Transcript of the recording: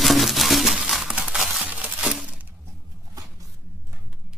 (no speech)